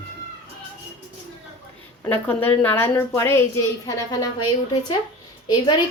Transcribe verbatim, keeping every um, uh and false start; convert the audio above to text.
অনেকক্ষণ ধরে নাড়ানোর পরে এই যে এই ফেনা ফেনা হয়ে উঠেছে। এইবারে।